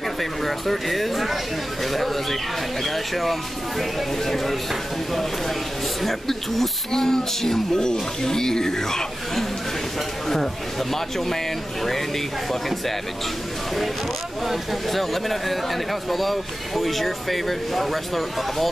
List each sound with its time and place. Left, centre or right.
0.2 s speech: centre
6.0 s speech: centre
10.2 s speech: centre
14.5 s speech: centre